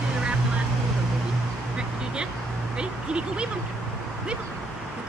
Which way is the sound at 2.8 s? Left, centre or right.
Centre.